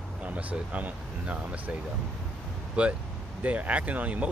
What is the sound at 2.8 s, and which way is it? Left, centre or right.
Speech, right.